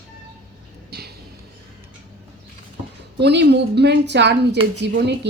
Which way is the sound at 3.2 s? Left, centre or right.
Right.